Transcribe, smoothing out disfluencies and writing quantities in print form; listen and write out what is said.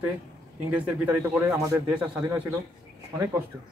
ইংরেজদের বিতাড়িত করে আমাদের দেশ আর স্বাধীন হয়েছিল অনেক কষ্টে।